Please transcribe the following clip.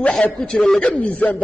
Waxaa ku jira laga miisaan.